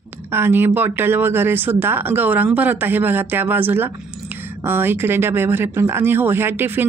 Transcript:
आणि बॉटल वगैरे सुद्धा गौरांग भरत आहे बघा त्या बाजूला, इकडे डबे भरेपर्यंत. आणि हो, ह्या टिफिन.